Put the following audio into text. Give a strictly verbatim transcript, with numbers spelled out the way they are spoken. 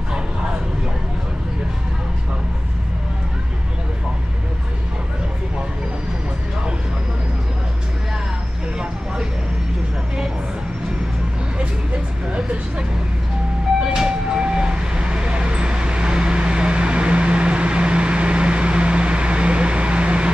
It's, it's good, but it's just like, but it's like worth it.